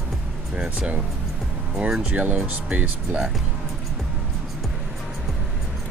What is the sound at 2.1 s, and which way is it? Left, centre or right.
Speech, right.